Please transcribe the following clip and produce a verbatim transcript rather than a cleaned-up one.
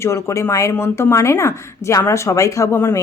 জোর করে মায়ের মন তো মানে না যে আমরা সবাই খাবো, আমার মেয়ে।